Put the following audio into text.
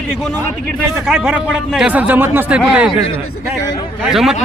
कोणाला तिकीट द्यायचं काय फरक पडत नाही. त्याचं जमत नसतंय कुठे, जमत.